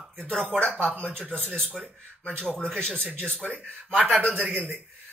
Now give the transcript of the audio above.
ఇద్దరు కూడా పాప మంచి డ్రెస్సులు వేసుకొని మంచిగా ఒక లొకేషన్ సెట్ చేసుకొని మాట్లాడడం జరిగింది.